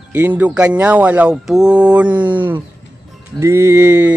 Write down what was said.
Indukannya walaupun di